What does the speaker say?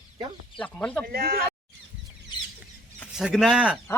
કેમ? એટલે મને તો બીક લાગે. સગના.